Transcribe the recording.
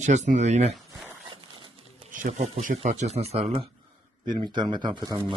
İçerisinde de yine şeffaf poşet parçasına sarılı bir miktar metamfetamin var.